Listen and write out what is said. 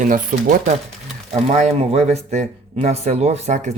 У нас субота, маємо вивезти на село всяке.